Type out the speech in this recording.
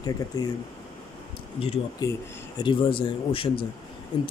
क्या कहते हैं, ये जो आपके रिवर्स हैं, ओशंस हैं, इन।